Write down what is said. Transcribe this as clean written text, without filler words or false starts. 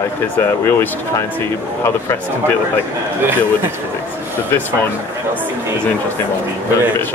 Because we always try and see how the press can deal with these physiques. So this one is an interesting one. You want to give it a